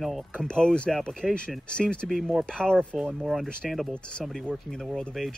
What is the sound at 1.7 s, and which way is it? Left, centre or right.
Speech, left.